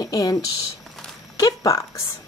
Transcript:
Inch gift box.